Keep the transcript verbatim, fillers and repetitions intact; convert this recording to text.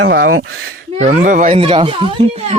பாவம், ரொம்ப பயந்துட்டான்.